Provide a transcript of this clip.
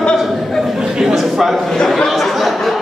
He was a fright. He lost his leg.